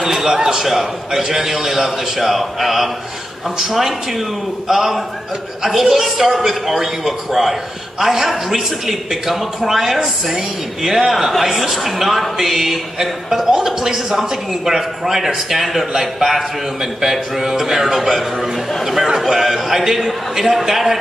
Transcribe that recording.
Love the show. I genuinely love the show. I'm trying to. Well, let's start with, are you a crier? I have recently become a crier. Same. Yeah, I used to not be, but all the places I'm thinking where I've cried are standard, like bathroom and bedroom. The marital bedroom, the marital bed. I didn't. That had.